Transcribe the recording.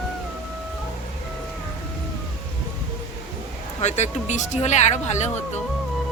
হয়তো একটু বৃষ্টি হলে আরো ভালো হতো।